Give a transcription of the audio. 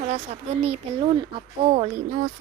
ทรศัพท์รุ่นนี้เป็นรุ่น Oppo Reno.